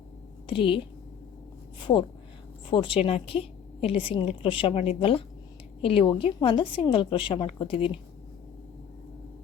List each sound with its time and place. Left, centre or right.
0.4 s a woman's voice: left
1.8 s a woman's voice: left